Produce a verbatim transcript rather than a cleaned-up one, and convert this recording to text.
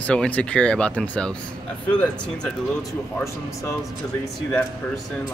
So insecure about themselves? I feel that teens are a little too harsh on themselves because they see that person.